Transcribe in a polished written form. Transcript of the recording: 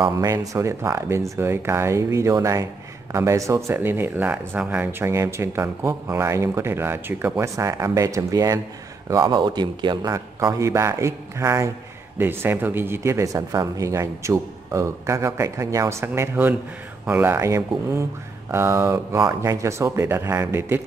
Comment số điện thoại bên dưới cái video này, Ambe Shop sẽ liên hệ lại giao hàng cho anh em trên toàn quốc, hoặc là anh em có thể là truy cập website ambe.vn, gõ vào ô tìm kiếm là Cohiba X2 để xem thông tin chi tiết về sản phẩm, hình ảnh chụp ở các góc cạnh khác nhau sắc nét hơn, hoặc là anh em cũng gọi nhanh cho shop để đặt hàng để tiết.